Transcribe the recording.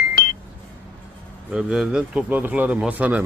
Evlerden topladıklarım Hasan.